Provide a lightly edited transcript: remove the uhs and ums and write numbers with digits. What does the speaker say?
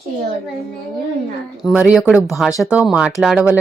చేయవలెనని ఉన్నాడు. మరి ఒకడు భాషతో మాట్లాడవలె.